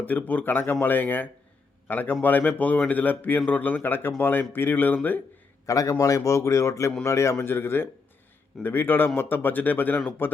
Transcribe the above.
திருப்பூர் கணக்கம்பாளையங்க. கணக்கம்பாளையமே போக வேண்டியதில்லை. பிஎன் ரோட்லேருந்து கணக்கம்பாளையம் பிரிவிலிருந்து கணக்கம்பாளையம் போகக்கூடிய ரோட்லேயே முன்னாடியே அமைஞ்சிருக்குது. இந்த வீட்டோட மொத்த பட்ஜெட்டே பார்த்தீங்கன்னா